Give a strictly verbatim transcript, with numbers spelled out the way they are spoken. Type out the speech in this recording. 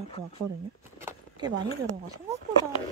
이렇게 왔거든요. 꽤 많이 들어가. 생각보다.